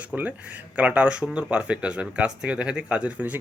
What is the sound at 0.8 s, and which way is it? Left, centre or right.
A man's voice, centre.